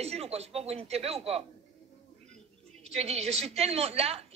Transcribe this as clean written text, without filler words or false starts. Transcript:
Imbécile ou quoi? Je suis pas pour une TB ou quoi? Je te dis, je suis tellement là.